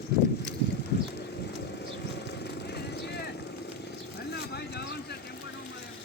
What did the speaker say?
ભાઈ જવાનું છે.